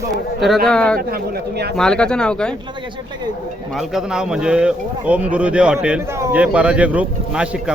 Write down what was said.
तर आता मालकाचं नाव काय? मालकाचं नाव म्हणजे ओम गुरुदेव हॉटेल, जय पराजय ग्रुप, नाशिक.